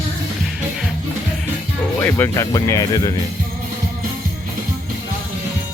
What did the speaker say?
โอ้ย เบิ่งคักเบิ่งแน่เด้อตัวนี้